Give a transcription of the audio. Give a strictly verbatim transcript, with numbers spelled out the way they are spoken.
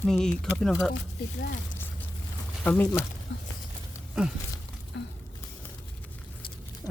นี่อีกครับพี่น้องครับ โอ้ติดราก เอามีดมา